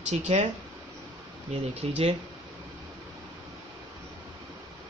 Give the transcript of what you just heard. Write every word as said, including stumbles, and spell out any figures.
ठीक है, ये देख लीजिए।